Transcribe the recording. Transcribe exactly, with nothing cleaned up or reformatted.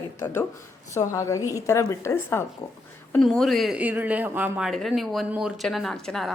ಅದು. ಸೊ ಹಾಗಾಗಿ ಈ ಥರ ಬಿಟ್ಟರೆ ಸಾಕು. ಒಂದು ಮೂರು ಈರುಳ್ಳಿ ಮಾಡಿದರೆ ನೀವು ಒಂದು ಮೂರು ಜನ, ನಾಲ್ಕು ಜನ ಆರಾಮ.